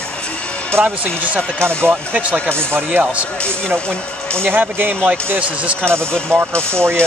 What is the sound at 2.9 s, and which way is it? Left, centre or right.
Speech, right.